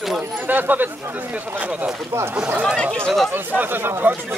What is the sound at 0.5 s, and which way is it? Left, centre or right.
Speech, right.